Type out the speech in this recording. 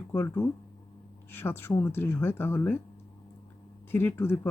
Equal to 729 হয়, তাহলে 3 to the.